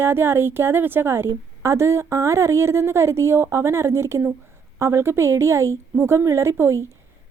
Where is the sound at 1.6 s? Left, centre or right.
Right.